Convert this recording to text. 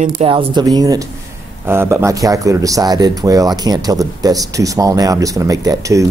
Thousandths of a unit, but my calculator decided, well, I can't tell that that's too small now. I'm just going to make that 2.